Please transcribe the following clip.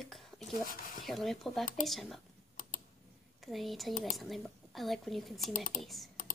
Here, let me pull back FaceTime up. Because I need to tell you guys something, but I like when you can see my face.